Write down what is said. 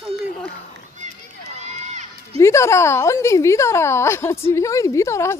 믿어라 언니 믿어라. 지금 효인이 믿어라.